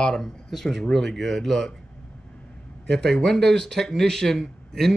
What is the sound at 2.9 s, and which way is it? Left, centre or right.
Speech, centre.